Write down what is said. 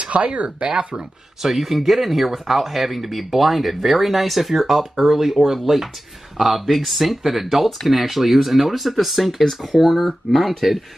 Entire bathroom, so you can get in here without having to be blinded. Very nice if you're up early or late. Big sink that adults can actually use, and notice that the sink is corner mounted.